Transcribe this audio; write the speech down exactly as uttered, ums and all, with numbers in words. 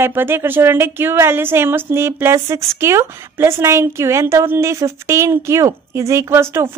అయిపోతే ఇక్కడ చూడండి క్యూ వాల్యూస్ ఏమొస్తుంది plus six q plus nine q ఎంత అవుతుంది fifteen q is equals to.